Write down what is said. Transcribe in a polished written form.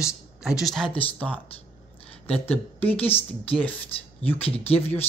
I just had this thought that the biggest gift you could give yourself.